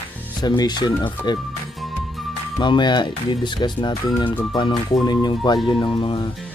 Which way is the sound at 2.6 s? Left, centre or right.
Centre.